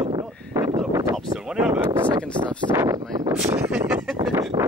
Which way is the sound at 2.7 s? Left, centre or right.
Centre.